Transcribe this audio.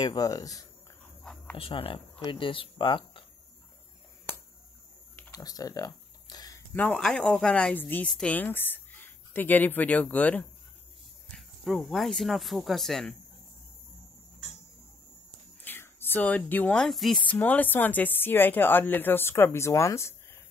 Flavors. I'm trying to put this back. Just like that. Now I organize these things to get the video good. Bro, why is it not focusing? So the ones, the smallest ones you see right here are the little scrubbies ones.